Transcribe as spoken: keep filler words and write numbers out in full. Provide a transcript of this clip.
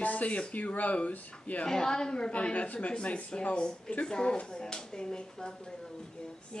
You see a few rows, yeah. And a lot of them are buying them for And that's ma- makes the Christmas gifts. whole. Too cool. Exactly. They make lovely little gifts.